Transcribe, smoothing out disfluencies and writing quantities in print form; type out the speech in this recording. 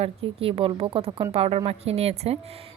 আর কি, কি বলবো, কতক্ষণ পাউডার মাখিয়ে নিয়েছে।